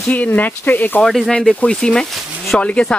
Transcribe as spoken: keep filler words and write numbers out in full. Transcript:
जी next एक और design देखो इसी में शॉल के साथ।